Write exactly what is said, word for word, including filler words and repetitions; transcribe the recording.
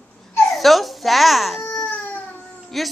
So sad. You're